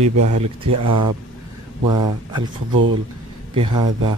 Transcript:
الاكتئاب والفضول بهذا.